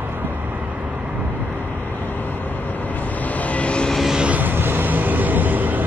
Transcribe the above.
(no speech)